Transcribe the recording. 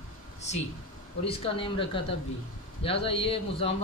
सी और इसका नेम रखा था बी। लिहाजा ये मुज़ाहमत।